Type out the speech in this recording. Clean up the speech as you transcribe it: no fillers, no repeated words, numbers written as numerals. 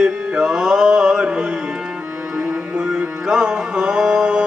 प्यारी तुम कहाँ।